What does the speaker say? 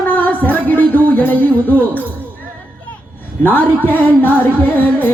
ಸೆರಗಿಡಿದು ಎಳೆಯುವುದು. ನಾರಿಕೆ ನಾರಿಕೇಳೆ.